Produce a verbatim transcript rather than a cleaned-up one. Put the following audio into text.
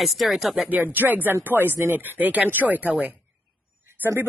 Stir it up that there are dregs and poison in it, then you can throw it away. Some people